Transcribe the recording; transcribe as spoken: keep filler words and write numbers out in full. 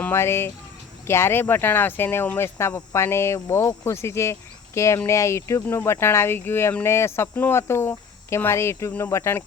અમારે ક્યારે બટન આવશે ને ઉમેશના પપ્પાને બહુ ખુશી છે કે એમને આ યુટ્યુબનું બટન આવી ગયું. એમને સપનું હતું કે મારે યુટ્યુબનું બટન.